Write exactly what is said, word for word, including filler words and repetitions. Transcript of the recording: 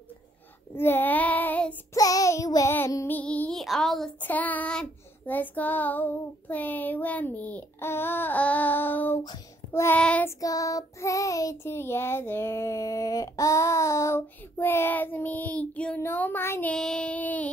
Let's play with me all the time. Let's go play with me, oh. Let's go play together, oh. With me, you know my name.